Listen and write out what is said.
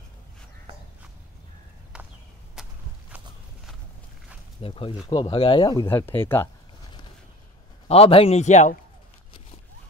देखो इसको भगाया, उधर फेंका। आओ भाई नीचे आओ।